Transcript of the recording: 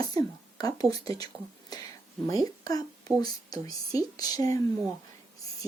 Капусточку. Ми капусту січемо.